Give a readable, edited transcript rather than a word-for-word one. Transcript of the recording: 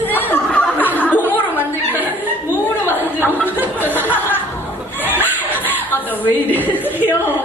몸으로 만들기. 몸으로 만들어. 아, 나 왜 이래? 귀여워.